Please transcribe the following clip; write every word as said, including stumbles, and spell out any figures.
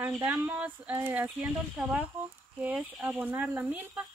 Andamos eh, haciendo el trabajo que es abonar la milpa.